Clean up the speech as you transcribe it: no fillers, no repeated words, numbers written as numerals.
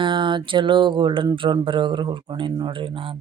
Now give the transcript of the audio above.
ಚಲೋ golden brown ಬರೋವರೆಗೂ ಹುರ್ಕೊಂಡೀನಿ ನೋಡಿರಿ ನಾ.